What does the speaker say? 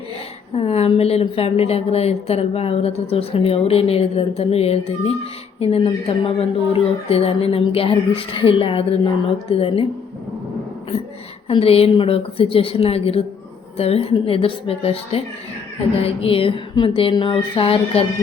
ಆಮೇಲೆ ನಮ್ಮ family doctor ಇರ್ತಾರಲ್ವ, ಅವ್ರ ಹತ್ರ ತೋರಿಸ್ಕೊಂಡ್ವಿ. ಅವ್ರೇನು ಹೇಳಿದ್ರು ಅಂತಲೂ ಹೇಳ್ತೀನಿ. ಇನ್ನು ನಮ್ಮ ತಮ್ಮ ಬಂದು ಊರಿಗೆ ಹೋಗ್ತಿದ್ದಾನೆ. ನಮ್ಗೆ ಯಾರಿಗೂ ಇಷ್ಟ ಇಲ್ಲ, ಆದರೂ ನಾನು ಹೋಗ್ತಿದ್ದಾನೆ. ಅಂದರೆ ಏನು ಮಾಡಬೇಕು, ಸಿಚುವೇಶನ್ ಆಗಿರುತ್ತವೆ, ಎದುರಿಸ್ಬೇಕಷ್ಟೆ. ಹಾಗಾಗಿ ಮತ್ತು ನಾವು ಸಾರು ಕರ್ದು.